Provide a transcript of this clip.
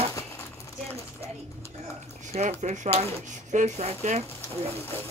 Shrimp, fish right there.